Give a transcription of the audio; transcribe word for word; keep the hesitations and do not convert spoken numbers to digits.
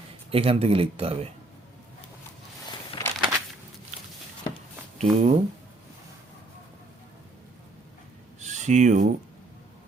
এখান থেকে লিখতে হবে। Two see you.